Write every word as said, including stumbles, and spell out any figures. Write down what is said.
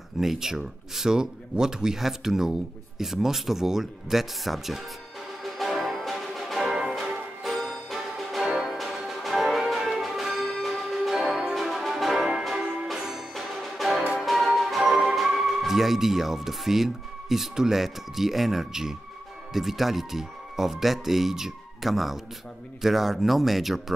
Nature. So what we have to know is most of all that subject. The idea of the film is to let the energy, the vitality of that age come out. There are no major